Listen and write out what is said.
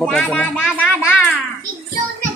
Da, da, da, da, da.